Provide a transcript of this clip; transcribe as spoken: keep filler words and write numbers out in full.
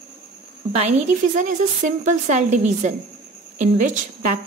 Binary fission is a simple cell division in which bacteria